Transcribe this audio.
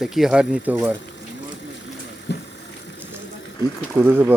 Такий гарний товар. І кукуруза.